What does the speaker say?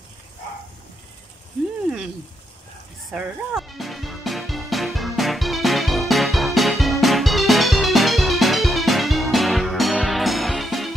Sarap!